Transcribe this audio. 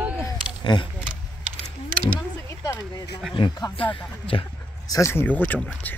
예. 가능성 있다는 거예요. 나는. 감사하다. 자, 사장님 요거 좀만.